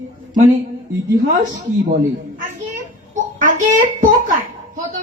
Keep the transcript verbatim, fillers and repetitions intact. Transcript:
মানে ইতিহাস কি বলে? আগে আগে পোকার। হত।